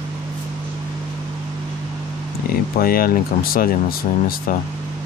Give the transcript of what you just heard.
И паяльником садим на свои места.